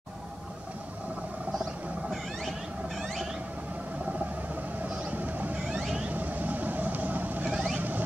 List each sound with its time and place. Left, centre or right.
4.8 s vehicle: right
7.5 s vehicle: right